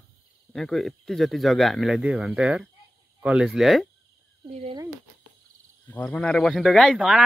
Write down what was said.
यहाँको यति जति जग्गा हामीलाई दियो भने त यार कलेजले है दिँदैन नि। घर बनाएर बस्ने त गाइस धरा।